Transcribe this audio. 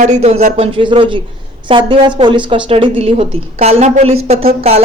2025 रोजी 7 दिवस police custody दिली होती. कालना पोलीस पथक.